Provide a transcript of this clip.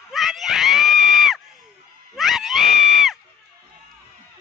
Nadia! Nadia!